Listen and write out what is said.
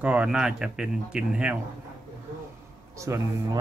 ก็น่าจะเป็นจินแห้ว ส่วน